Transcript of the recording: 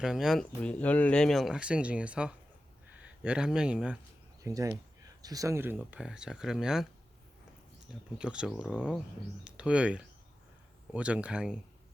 그러면 우리 14명 학생 중에서 11명이면 굉장히 출석률이 높아요. 자, 그러면 본격적으로 토요일 오전 강의.